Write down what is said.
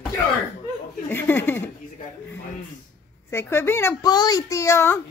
Get over here. Say, quit being a bully, Theo.